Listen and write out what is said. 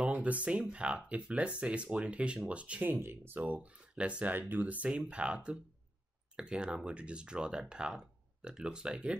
Along the same path, if let's say its orientation was changing, so let's say I do the same path, okay, and I'm going to just draw that path that looks like it.